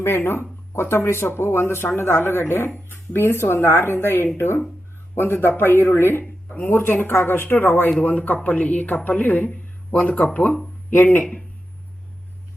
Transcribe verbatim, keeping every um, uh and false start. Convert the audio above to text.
ನಿಂಬೆಹಣ್ಣು, ಕೊತ್ತಂಬರಿ ಸೊಪ್ಪು, ಒಂದು ಸಣ್ಣದ ಆಲೂಗಡ್ಡೆ, ಬೀನ್ಸ್ ಒಂದು ಆರರಿಂದ ಎಂಟು, ಒಂದು ದಪ್ಪ ಈರುಳ್ಳಿ, ಮೂರು ಜನಕ್ಕಾಗೋಷ್ಟು ರವೆ ಇದು ಒಂದು ಕಪ್ಪಲ್ಲಿ, ಈ ಕಪ್ಪಲ್ಲಿ ಒಂದು ಕಪ್ಪು ಎಣ್ಣೆ.